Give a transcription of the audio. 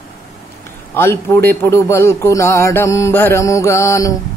అల్పుడెప్పుడు బల్కునాడంబరముగాను.